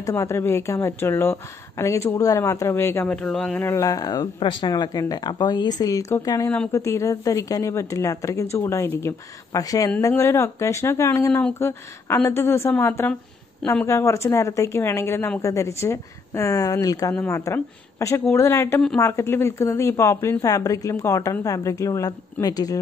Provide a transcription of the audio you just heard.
മാത്രമേ ഉപയോഗിക്കാൻ പറ്റുള്ളൂ, അല്ലെങ്കിൽ ചൂടുകാലം മാത്രമേ ഉപയോഗിക്കാൻ പറ്റുള്ളൂ, അങ്ങനെയുള്ള പ്രശ്നങ്ങളൊക്കെ ഉണ്ട്. അപ്പോൾ ഈ സിൽക്കൊക്കെ ആണെങ്കിൽ നമുക്ക് തീരെ ധരിക്കാനേ പറ്റില്ല, അത്രയ്ക്കും ചൂടായിരിക്കും. പക്ഷേ എന്തെങ്കിലും ഒരു ഒക്കേഷനൊക്കെ ആണെങ്കിൽ നമുക്ക് അന്നത്തെ ദിവസം മാത്രം നമുക്ക് ആ കുറച്ച് നേരത്തേക്ക് വേണമെങ്കിൽ നമുക്ക് ധരിച്ച് നിൽക്കാമെന്ന് മാത്രം. പക്ഷേ കൂടുതലായിട്ടും മാർക്കറ്റിൽ വിൽക്കുന്നത് ഈ പോപ്ലിൻ ഫാബ്രിക്കിലും കോട്ടൺ ഫാബ്രിക്കിലുമുള്ള മെറ്റീരിയൽ.